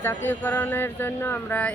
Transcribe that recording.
জাতীয়করণের জন্য আমরা।